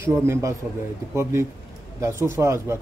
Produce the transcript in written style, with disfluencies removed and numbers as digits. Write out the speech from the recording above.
Assure members of the public that so far as we are